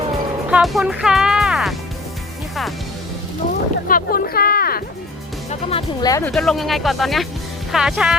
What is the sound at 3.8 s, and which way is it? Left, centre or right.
Speech, left.